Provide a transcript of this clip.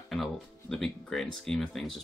In the big grand scheme of things, just